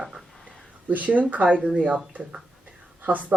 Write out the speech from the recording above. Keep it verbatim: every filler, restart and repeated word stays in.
Işığın kaydını yaptık. Hasta.